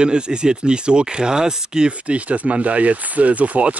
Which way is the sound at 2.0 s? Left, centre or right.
Right.